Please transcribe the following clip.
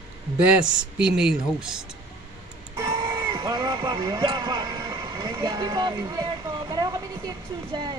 Best Female Host. Marapat dapat. Thank you po, Guillermo. Pareho kami ni Kim Chiu dyan.